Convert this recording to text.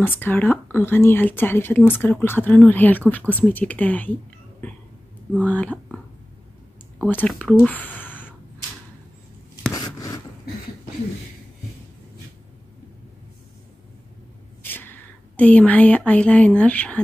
ماسكارا الغنية على التعريف، هاد الماسكارا كل خطره نوريها لكم في ال cosmétique تاعي. Voilà، waterproof. دايا معايا ايلاينر.